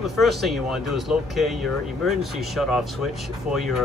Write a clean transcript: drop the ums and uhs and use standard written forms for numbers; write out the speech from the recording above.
The first thing you want to do is locate your emergency shutoff switch for your